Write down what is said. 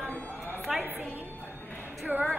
Sightseeing tour.